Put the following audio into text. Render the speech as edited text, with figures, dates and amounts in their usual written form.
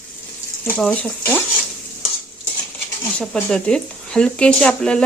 हे पाहू शकता, अशा पद्धतीत हलकेसे आपल्याला.